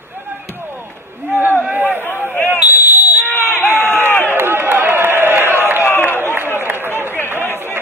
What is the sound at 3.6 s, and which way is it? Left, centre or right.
Crowd, left.